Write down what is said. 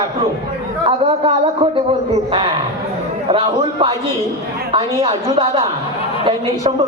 अगं, काला खोटे बोलते. हा. राहुल पाजी आणि अजू दादा यांनी 100.